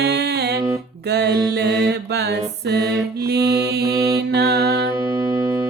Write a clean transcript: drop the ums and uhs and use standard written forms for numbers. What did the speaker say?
गल बस लीना।